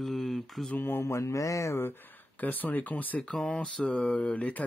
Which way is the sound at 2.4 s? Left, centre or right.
Left.